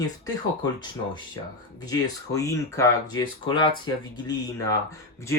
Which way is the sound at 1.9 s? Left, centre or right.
Centre.